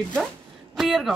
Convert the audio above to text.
క్లియర్గా.